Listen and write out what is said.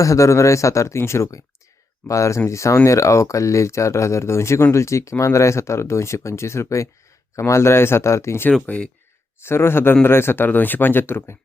साधारण दर आहे 7300 रुपये. बाजार समिती सावनेर आवक आलेली 4200 क्विंटलची. किमान दर आहे 7225 रुपये, कमाल दर आहे 7300 रुपये, सर्वसाधारण दर आहे 7275 रुपये.